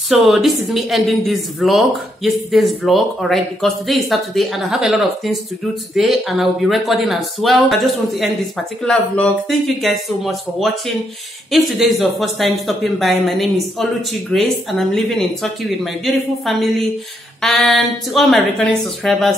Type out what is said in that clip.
So this is me ending this vlog, yesterday's vlog, all right, because today is Saturday and I have a lot of things to do today and I will be recording as well. I just want to end this particular vlog. Thank you guys so much for watching. If today is your first time stopping by, my name is Oluchi Grace and I'm living in Turkey with my beautiful family. And to all my returning subscribers,